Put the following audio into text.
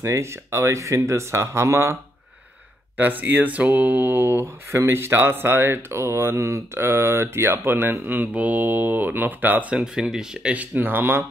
Nicht, aber ich finde es ein Hammer, dass ihr so für mich da seid und die Abonnenten, wo noch da sind, finde ich echt ein Hammer.